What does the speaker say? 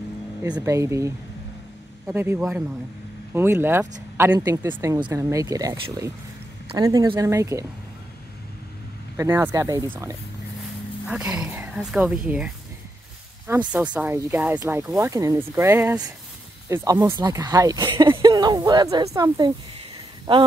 Is a baby watermelon. When we left, I didn't think this thing was gonna make it, actually. I didn't think it was gonna make it. But now it's got babies on it. Okay, let's go over here. I'm so sorry, you guys. Like, walking in this grass is almost like a hike in the woods or something.